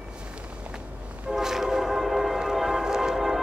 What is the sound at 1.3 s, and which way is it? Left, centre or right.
Train, centre.